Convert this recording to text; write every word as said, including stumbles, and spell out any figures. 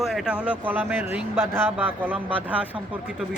এটা হলো কলামের রিং বাঁধা বা কলাম বাঁধা সম্পর্কিত।